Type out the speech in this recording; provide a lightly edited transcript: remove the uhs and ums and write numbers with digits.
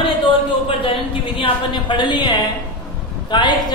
तौर के ऊपर जनन की विधियां अपन ने पढ़ ली हैं। कायिक।